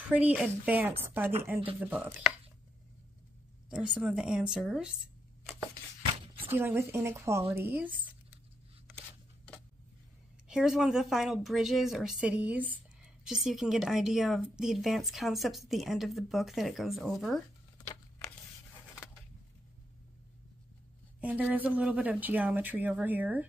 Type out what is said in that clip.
Pretty advanced by the end of the book. There's some of the answers. It's dealing with inequalities. Here's one of the final bridges or cities, just so you can get an idea of the advanced concepts at the end of the book that it goes over. And there is a little bit of geometry over here.